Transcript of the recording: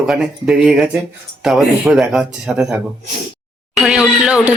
দোকানে দেরি হয়ে গেছে, তো আবার দুপুরে দেখা হচ্ছে, সাথে থাকো। ওখানে উঠলো, উঠে।